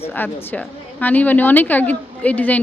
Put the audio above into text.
আচ্ছা, হানি বানি অনেক আগে এই ডিজাইন।